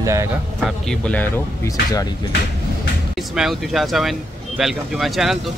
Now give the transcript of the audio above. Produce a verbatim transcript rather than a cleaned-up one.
जाएगा आपकी बोलेरो बीस गाड़ी के लिए। मैं हूँ Tushar Seven, welcome to my channel. दोस्तों।